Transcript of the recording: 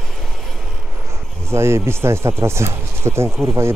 Zajebista jest ta trasa, tylko ten kurwa.